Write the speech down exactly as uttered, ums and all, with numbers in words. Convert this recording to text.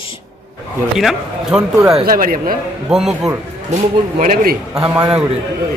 কি নাম? ঝন্টু রায়। কোথায় বাড়ি আপনার? ব্রহ্মপুর। ব্রহ্মপুর ময়নাগুড়ি? হ্যাঁ, ময়নাগুড়ি।